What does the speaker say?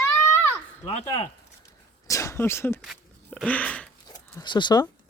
Злата! Що?